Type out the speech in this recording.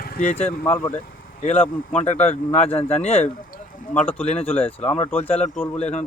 PHA মাল বটে, এগুলা কন্ট্রাক্টর না জানিয়ে মালটা তুলে নিয়ে চলে যাচ্ছিলো। আমরা টোল চাইলাম, টোল বলে এখানে।